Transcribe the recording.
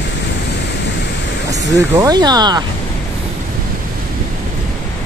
すごいな。